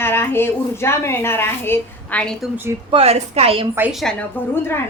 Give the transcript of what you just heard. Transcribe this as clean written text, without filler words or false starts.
आहे, ऊर्जा मिळणार आहे आणि तुमची पर्स कायम पैशानं भरून राहणार.